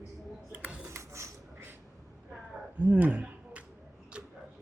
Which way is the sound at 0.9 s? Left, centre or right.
Right.